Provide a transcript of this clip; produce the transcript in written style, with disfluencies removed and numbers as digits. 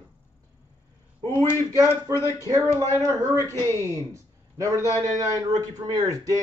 We've got for the Carolina Hurricanes, number 999 rookie premieres,